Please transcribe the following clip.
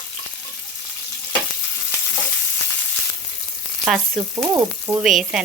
పసుపు ఉప్పు వేసాను.